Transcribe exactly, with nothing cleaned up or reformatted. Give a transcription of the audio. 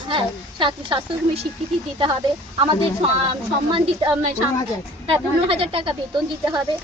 হ্যাঁ, স্বাস্থ্যকর্মীর স্বীকৃতি দিতে হবে, আমাদের সম্মান দিতে হবে, হ্যাঁ, পনেরো হাজার টাকা বেতন দিতে হবে।